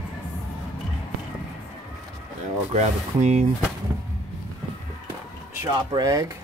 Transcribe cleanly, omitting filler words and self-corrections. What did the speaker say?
Now I'll grab a clean shop rag.